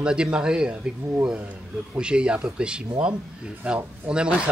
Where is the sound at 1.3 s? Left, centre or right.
Right.